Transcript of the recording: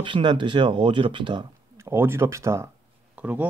어지럽힌다는 뜻이에요. 어지럽히다. 어지럽히다. 그리고.